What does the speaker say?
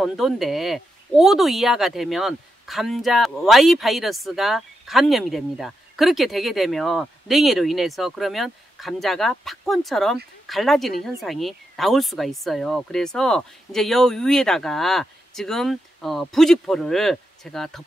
온도인데 5도 이하가 되면 감자 Y 바이러스가 감염이 됩니다. 그렇게 되게 되면 냉해로 인해서 그러면 감자가 팝콘처럼 갈라지는 현상이 나올 수가 있어요. 그래서 이제 여 위에다가 지금 부직포를 제가